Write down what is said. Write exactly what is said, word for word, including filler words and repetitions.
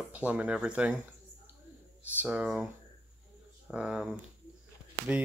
Plumbing everything. So um, the